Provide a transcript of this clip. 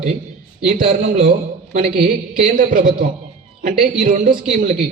ఈ తరుణంలో మనకి కేంద్ర ప్రభుత్వం అంటే ఈ రెండు స్కీములకి.